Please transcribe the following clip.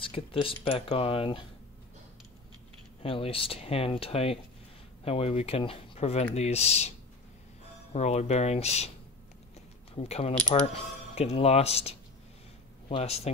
Let's get this back on, at least hand tight. That way we can prevent these roller bearings from coming apart, getting lost. Last thing.